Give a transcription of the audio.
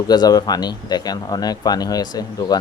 ঢুকে যাবে পানি। দেখেন অনেক পানি হয়েছে দোকান।